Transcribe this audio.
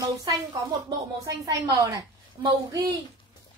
Màu xanh có một bộ màu xanh size M này. Màu ghi.